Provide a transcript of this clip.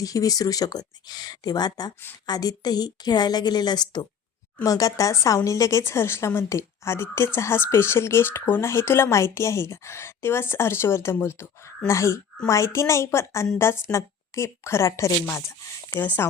विसरू शकत नाही. तेव्हा आता आदित्यही खेळायला गेलेला असतो. मग आता सावनी लगेच हर्षला म्हणते, आदित्यचा हा स्पेशल गेस्ट कोण आहे तुला माहिती आहे का? तेव्हा हर्षवर्धन बोलतो, नाही माहिती नाही, पण अंदाज नक्की खरा ठरेल माझा. तेव्हा.